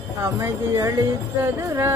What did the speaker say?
அமைதி அளித்தது.